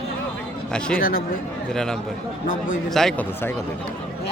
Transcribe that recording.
80? 92। 92। 90। চাই কত, চাই কত এটা?